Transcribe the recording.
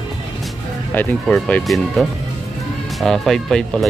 I think 4.5 din to. 5.5 pala.